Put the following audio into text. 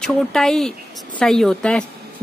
छोटा ही सही होता है।